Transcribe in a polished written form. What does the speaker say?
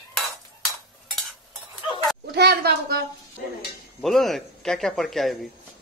उठा दे बाबू का। बोलो ना, क्या क्या पढ़ के आए अभी?